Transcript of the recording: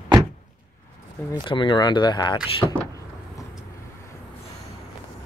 And then coming around to the hatch.